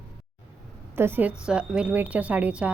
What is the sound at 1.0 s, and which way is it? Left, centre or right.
A woman's voice, centre.